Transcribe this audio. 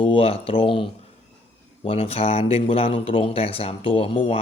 ตัวตรง วันอังคารเด้งบนล่างตรงๆแตก 3 ตัวเมื่อวาน